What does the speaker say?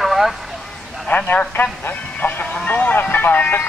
Uit hen herkende als de verloren gewaande.